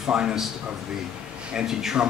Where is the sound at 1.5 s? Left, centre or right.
Centre.